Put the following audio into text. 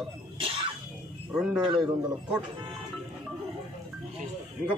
2,500 కోట్లు. ఇంకా.